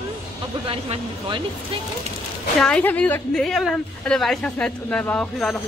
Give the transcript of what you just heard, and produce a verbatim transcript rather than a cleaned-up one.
Obwohl wir eigentlich meinten, wir wollen nichts trinken. Ja, eigentlich haben wir gesagt, nee, aber dann, aber der war eigentlich ganz nett und da war auch, wir waren noch.